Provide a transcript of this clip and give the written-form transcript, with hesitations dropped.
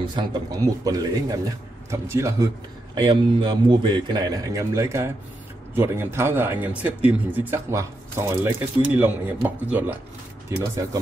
Sang tầm khoảng một tuần lễ anh em nhé, thậm chí là hơn. Anh em mua về cái này này, anh em lấy cái ruột anh em tháo ra, anh em xếp tim hình zig zag vào, xong rồi lấy cái túi ni lông anh em bọc cái ruột lại thì nó sẽ cầm.